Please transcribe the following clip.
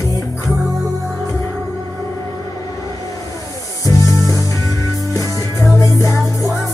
J'ai mes.